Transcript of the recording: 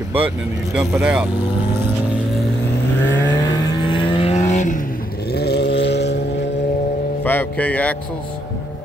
Button and you dump it out. 5K axles.